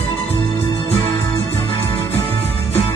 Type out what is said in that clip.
(no speech)